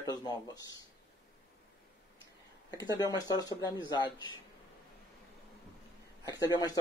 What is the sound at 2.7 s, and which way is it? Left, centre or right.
Speech, centre.